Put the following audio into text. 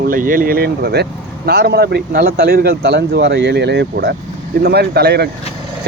உள்ள 7 இலைன்றது நார்மலாக இப்படி நல்ல தளிர்கள் தளைஞ்சு வர 7 இலையை கூட இந்த மாதிரி தலையிற.